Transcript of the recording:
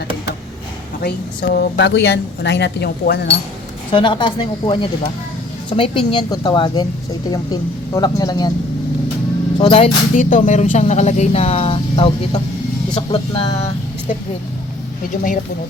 Natin to. Okay, so bago yan, unahin natin yung upuan, ano. So nakataas na yung upuan niya, di ba? So may pin yan kung tawagin. So ito yung pin. Tulak nyo lang yan. So dahil dito, meron siyang nakalagay na tawag dito, isuklot na step wheel. Medyo mahirap bunot.